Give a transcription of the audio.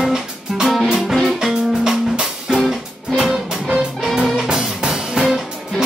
(no speech)